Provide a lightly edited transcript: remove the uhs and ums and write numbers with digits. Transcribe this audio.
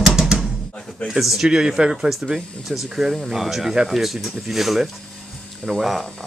Is the studio your favourite place to be in terms of creating? I mean, would you be happier if you never left, in a way?